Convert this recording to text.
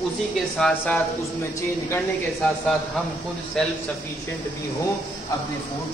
उसी के साथ साथ उसमें चेंज करने के साथ साथ हम खुद सेल्फ सफिशिएंट भी हों अपने फूड।